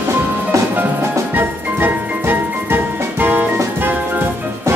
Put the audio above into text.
(no speech)